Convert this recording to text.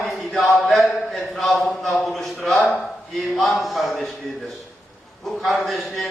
İdealler etrafında buluşturan iman kardeşliğidir. Bu kardeşliğin